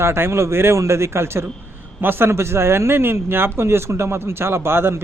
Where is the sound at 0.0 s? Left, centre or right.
Right.